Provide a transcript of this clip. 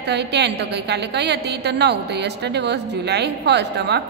10. તો ગઈકાલે કઈ હતી? તો 9. તો yesterday was July 1st. આમાં.